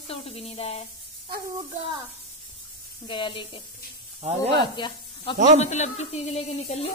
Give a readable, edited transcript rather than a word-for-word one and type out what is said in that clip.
तो उठ भी नहीं रहा है, गया लेके, वो भाग गया अपने मतलब की चीज लेके निकल लिया।